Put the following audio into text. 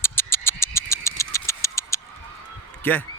Gel.